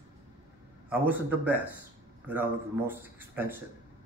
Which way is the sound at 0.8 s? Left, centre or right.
Centre.